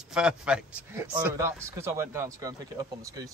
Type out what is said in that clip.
Perfect. Oh, that's because I went down to go and pick it up on the scooter.